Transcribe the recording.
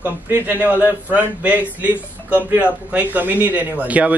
Complete रहने वाला है, front back sleeve complete, आपको कहीं कमी नहीं रहने वाली। क्या?